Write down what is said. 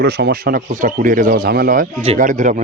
সমস্যা না, খুচরা কুরিয়ারে যাওয়া ঝামেলা হয়, গাড়ি ধরে আপনার।